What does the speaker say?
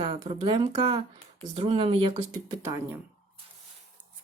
Проблемка з дронами якось під питанням.